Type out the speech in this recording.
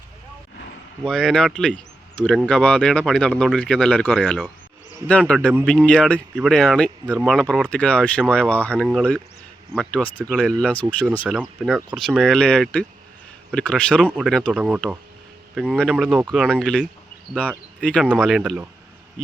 വയനാട്ടിലെ തുരങ്കപാതയുടെ പണി നടന്നുകൊണ്ടിരിക്കുന്ന എല്ലാവർക്കും അറിയാലോ. ഇതാണ് കേട്ടോ ഡംപിങ് യാർഡ്. ഇവിടെയാണ് നിർമ്മാണ പ്രവർത്തിക്ക് ആവശ്യമായ വാഹനങ്ങൾ, മറ്റു വസ്തുക്കളെല്ലാം സൂക്ഷിക്കുന്ന സ്ഥലം. പിന്നെ കുറച്ച് മേലെയായിട്ട് ഒരു ക്രഷറും ഉടനെ തുടങ്ങും കേട്ടോ. അപ്പം ഇങ്ങനെ നമ്മൾ നോക്കുകയാണെങ്കിൽ ഇതാ ഈ കാണുന്ന മലയുണ്ടല്ലോ, ഈ